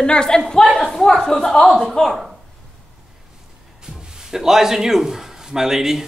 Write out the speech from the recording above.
Nurse, and quite athwart goes all decorum. It lies in you, my lady,